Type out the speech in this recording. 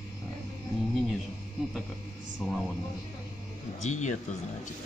Не ниже. Ну, так как солоноводная. Диета, значит.